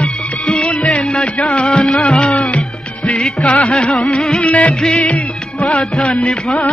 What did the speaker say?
तूने न जाना, सीखा है हमने भी वादा निभाना।